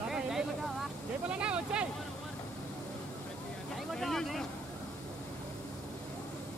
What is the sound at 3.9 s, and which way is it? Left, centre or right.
Vehicle, centre.